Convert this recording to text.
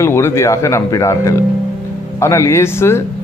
உறுதியாக நம்பினார்கள். ஆனால் இயேசு